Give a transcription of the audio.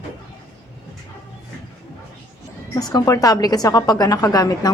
Mas komportable kasi kapag nakagamit ng